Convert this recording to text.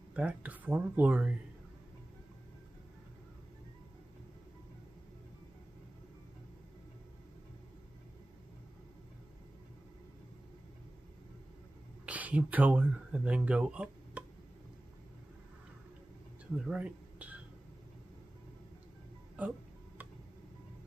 Back to former glory. Keep going and then go up to the right. Up.